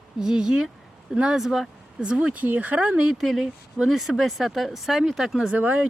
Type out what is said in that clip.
Її назва. Звуть її Хранителі. Вони себе самі так називають.